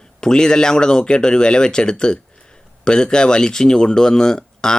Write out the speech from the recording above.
പുള്ളി ഇതെല്ലാം കൂടെ നോക്കിയിട്ടൊരു വില വെച്ചെടുത്ത് പെതുക്കെ വലിച്ചിഞ്ഞ് കൊണ്ടുവന്ന് ആ